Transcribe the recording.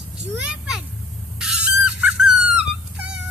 જુએ પણ.